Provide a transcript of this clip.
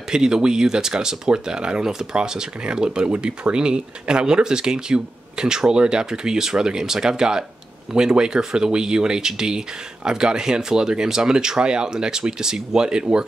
Pity the Wii U that's got to support that. I don't know if the processor can handle it, but it would be pretty neat. And I wonder if this GameCube controller adapter could be used for other games. Like, I've got Wind Waker for the Wii U in HD. I've got a handful of other games. I'm going to try out in the next week to see what it works.